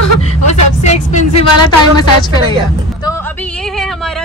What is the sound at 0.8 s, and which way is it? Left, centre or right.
Speech, left.